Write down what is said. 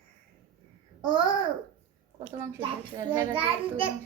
ও। কত মাংস।